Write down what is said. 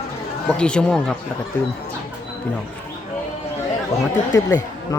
บ่กี่ชั่วโมงครับแล้วก็ตื่น พี่น้อง ปวดหัวตึ๊บๆเลยนอน